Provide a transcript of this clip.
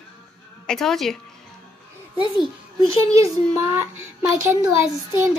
I told you. Lizzie, we can use my Kindle as a stand.